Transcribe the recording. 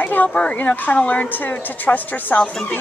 To help her, kind of learn to trust herself and be